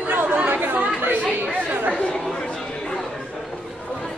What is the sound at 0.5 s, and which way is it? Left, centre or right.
Chatter, right.